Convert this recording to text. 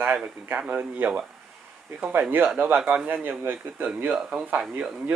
Dai và cứng cáp hơn nhiều ạ. Chứ không phải nhựa đâu bà con nhé, nhiều người cứ tưởng nhựa, không phải nhựa.